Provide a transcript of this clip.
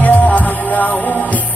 ยามเหงา